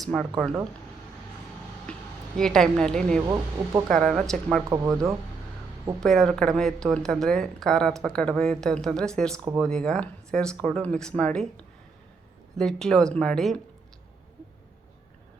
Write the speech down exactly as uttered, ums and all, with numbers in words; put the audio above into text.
ಮಾಡಿಕೊಂಡು ಈ ಟೈಮ್ನಲ್ಲಿ ನೀವು ಉಪ್ಪು ಖಾರನ ಚೆಕ್ ಮಾಡ್ಕೋಬೋದು. ಉಪ್ಪು ಏನಾದರೂ ಕಡಿಮೆ ಇತ್ತು ಅಂತಂದರೆ, ಖಾರ ಅಥವಾ ಕಡಿಮೆ ಇತ್ತು ಅಂತಂದರೆ ಸೇರಿಸ್ಕೋಬೋದು. ಈಗ ಸೇರಿಸ್ಕೊಂಡು ಮಿಕ್ಸ್ ಮಾಡಿ ಲಿಡ್ ಕ್ಲೋಸ್ ಮಾಡಿ.